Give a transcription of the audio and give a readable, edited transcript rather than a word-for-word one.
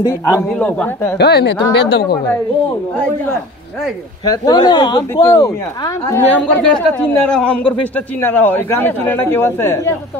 এই মেয়ে, তুমি বেদব কো। তুমি আমগর ফেসটা চিনা রাখো, আমগর ফেসটা চিনা রাখো। এই গ্রামে চিনে না কেউ আছে?